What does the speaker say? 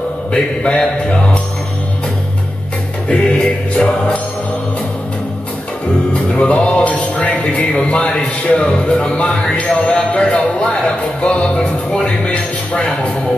Big Bad John. Big John. And with all of his strength he gave a mighty shove. Then a miner yelled out, "There's a light up above," and 20 men scrambled from a